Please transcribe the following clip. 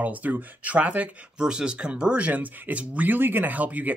Through traffic versus conversions, it's really going to help you get